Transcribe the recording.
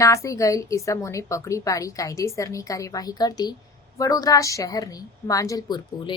નાસી ગયેલ ઇસમોને પકડી પાડી કાયદેસરની કાર્યવાહી કરતી વડોદરા શહેરની માંજલપુર પોલીસ.